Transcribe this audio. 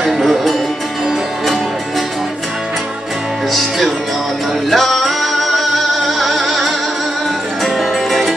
Is still on the line.